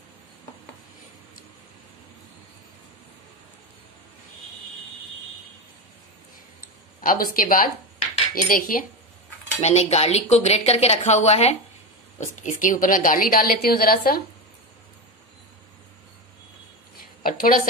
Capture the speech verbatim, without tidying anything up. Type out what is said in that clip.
अब उसके बाद ये देखिए मैंने गार्लिक को ग्रेट करके रखा हुआ है, उस, इसके ऊपर मैं गार्लिक डाल लेती हूँ जरा सा, और थोड़ा सा।